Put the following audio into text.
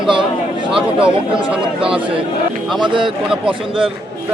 আমরা স্বাগত, অগ্রিম স্বাগত জানাচ্ছি। আমাদের কোনো পছন্দের।